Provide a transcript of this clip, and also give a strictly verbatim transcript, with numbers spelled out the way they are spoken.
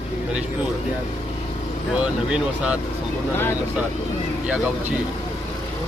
गणेशपूर व नवीन वसाहत, संपूर्ण नवीन वसाहत या गावची.